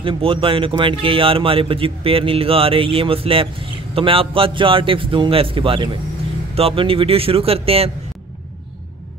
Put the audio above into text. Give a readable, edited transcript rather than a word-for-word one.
बहुत भाइयों ने कमेंट किया यार हमारे बज्जी पेयर नहीं लगा रहे, ये मसला है। तो मैं आपको आज 4 टिप्स दूंगा इसके बारे में। तो आप अपनी वीडियो शुरू करते हैं।